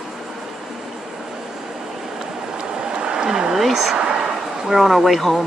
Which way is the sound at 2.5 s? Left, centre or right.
Right.